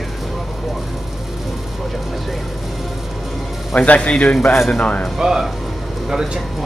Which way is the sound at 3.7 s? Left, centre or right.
Left.